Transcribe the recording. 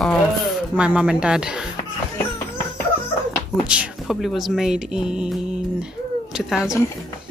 Of my mum and dad, which probably was made in 2000.